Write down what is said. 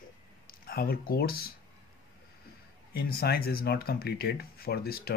Our course in science is not completed for this term.